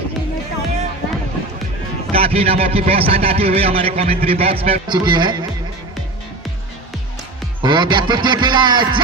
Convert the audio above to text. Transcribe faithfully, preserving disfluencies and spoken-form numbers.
काफी नामों की बॉस हटाते हुए हमारे कमेंट्री बॉक्स में चुकी है। वो बैकफुट से खेला।